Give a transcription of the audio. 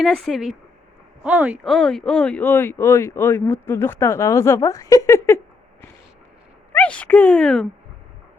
Nasıl seveyim? Oy oy oy oy oy oy, mutluluktan ağza bak. Aşkım.